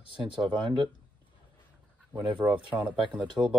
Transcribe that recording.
Since I've owned it, whenever I've thrown it back in the toolbox,